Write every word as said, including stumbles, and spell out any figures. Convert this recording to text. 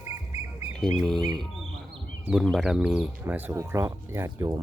ที่มี บุญบารมีมาสงเคราะห์ญาติโยม